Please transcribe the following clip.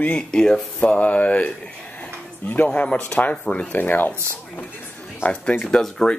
If you don't have much time for anything else. I think it does a great